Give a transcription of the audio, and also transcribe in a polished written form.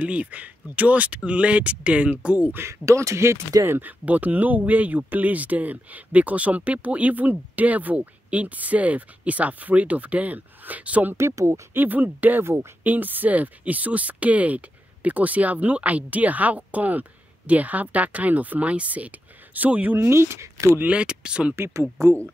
Live. Just let them go. Don't hate them, but know where you place them. Because some people, even devil itself is afraid of them. Some people, even devil himself is so scared because he have no idea how come they have that kind of mindset. So you need to let some people go.